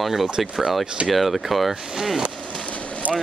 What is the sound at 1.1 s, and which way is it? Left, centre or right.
Speech, centre.